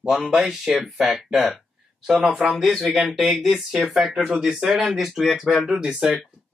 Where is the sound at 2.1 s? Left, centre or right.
Centre.